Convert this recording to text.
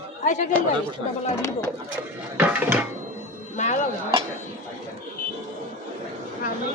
I Shakil ভাই, বলা দিব। মায়া লাগে।